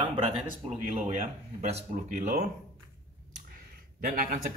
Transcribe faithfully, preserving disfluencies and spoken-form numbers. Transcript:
Beratnya itu sepuluh kilo ya, berat sepuluh kilo, dan akan segera.